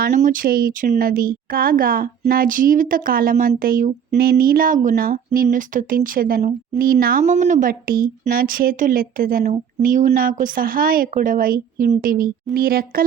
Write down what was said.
గానము చేయుచున్నది. కాగా నా జీవిత కాలమంతయు నేనీలాగున నిన్ను స్తుతించెదను. నీ నామమును బట్టి నా చేతులెత్తెదను. నీవు నాకు సహాయకుడవై యుంటివి. నీ రెక్కల.